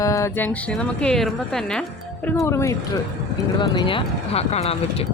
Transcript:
ജംഗ്ഷനിൽ നമുക്ക് കയറുമ്പോൾ തന്നെ ഒരു 100 മീറ്റർ ഇങ്ങോട്ട് വന്നു കഴിഞ്ഞാൽ കാണാൻ പറ്റും.